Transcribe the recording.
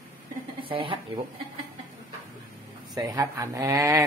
Sehat, Ibu. Sehat, amin.